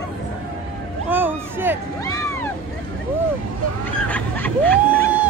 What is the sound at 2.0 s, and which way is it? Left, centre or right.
Cat, centre.